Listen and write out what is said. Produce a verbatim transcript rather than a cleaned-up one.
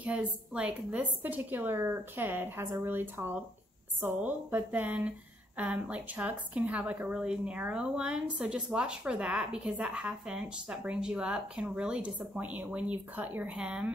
Because like this particular Kid has a really tall sole, but then um, like Chucks can have like a really narrow one. So just watch for that, because that half inch that brings you up can really disappoint you when you've cut your hem.